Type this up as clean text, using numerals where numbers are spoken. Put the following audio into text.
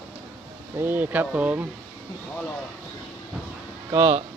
นี่ครับผม ก็